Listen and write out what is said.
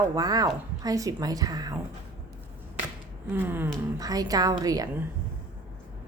ว้าวไพ่10ไม้เท้า ไพ่9เหรียญ